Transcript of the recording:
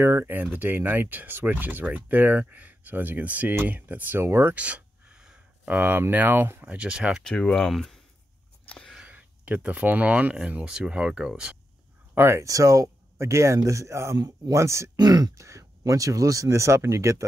And the day-night switch is right there. So as you can see, that still works. Now I just have to get the phone on and we'll see how it goes. All right, so again, this once you've loosened this up and you get